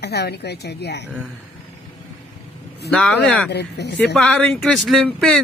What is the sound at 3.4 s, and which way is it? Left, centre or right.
Speech, left.